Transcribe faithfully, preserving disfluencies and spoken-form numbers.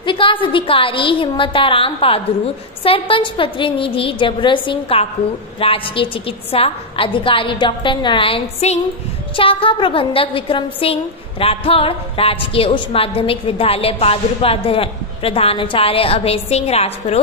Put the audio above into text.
विकास अधिकारी हिम्मताराम पादरू, सरपंच प्रतिनिधि जबर सिंह काकू, राजकीय चिकित्सा अधिकारी डॉक्टर नारायण सिंह, शाखा प्रबंधक विक्रम सिंह राठौड़, राजकीय उच्च माध्यमिक विद्यालय पादरू प्रधानाचार्य अभय सिंह राजपुरोहित।